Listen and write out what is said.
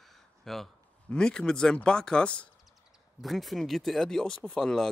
Ja. Nick mit seinem Barkas bringt für den GTR die Auspuffanlage.